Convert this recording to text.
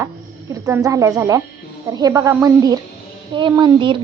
कीर्तन झाल्या झाल्या. तर हे बघा मंदिर, हे मंदिर.